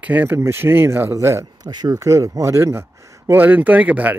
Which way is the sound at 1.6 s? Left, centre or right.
Right.